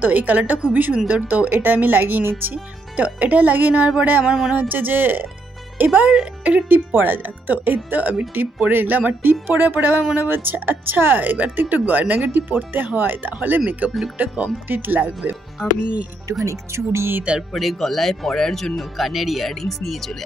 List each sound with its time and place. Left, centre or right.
0.0 s speech: right
4.3 s music: centre
4.6 s speech: right
15.8 s speech: right
16.4 s speech: right
17.5 s speech: centre